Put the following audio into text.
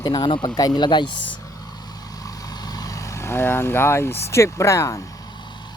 Ng ano, pagkain nila, guys. Ayan guys, Chief Brian.